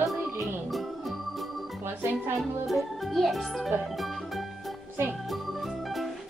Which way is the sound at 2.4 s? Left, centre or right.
Centre.